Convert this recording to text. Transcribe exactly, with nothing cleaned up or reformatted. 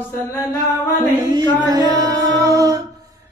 सल्लल्लाहु अलैका।